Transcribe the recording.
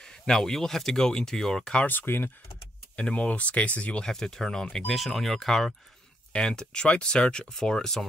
Now you will have to go into your car screen. In the most cases, you will have to turn on ignition on your car and try to search for some